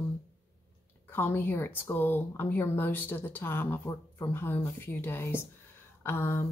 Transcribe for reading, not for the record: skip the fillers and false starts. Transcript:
Call me here at school. I'm here most of the time. I've worked from home a few days.